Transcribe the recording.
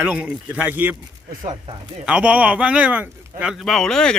ลงถ่ายคลิป สอดสายดิ เอาบอฟังเลยฟังเบาเลย